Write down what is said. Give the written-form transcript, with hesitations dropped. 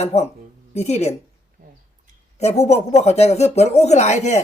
พร้อมวิธีเล่น แต่ผู้บ่เข้าใจก็คือเปิดโอ้คือหลายแท้